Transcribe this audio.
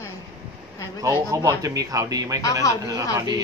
หายไปไหน เขาบอกจะมีข่าวดีไหมแค่นั้น เอาข่าวดี เอาข่าวดี